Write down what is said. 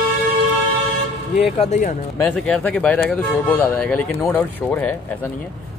ये एक आधा ही आना। मैं ऐसे कह रहा था कि बाहर आएगा तो शोर बहुत ज़्यादा आएगा, लेकिन नो डाउट शोर है, ऐसा नहीं है।